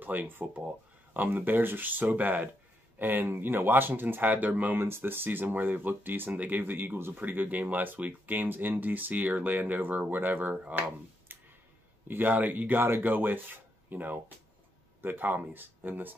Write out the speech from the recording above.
Playing football. The Bears are so bad. And, you know, Washington's had their moments this season where they've looked decent. They gave the Eagles a pretty good game last week. Games in D.C. or Landover or whatever. You gotta go with, you know, the commies in this.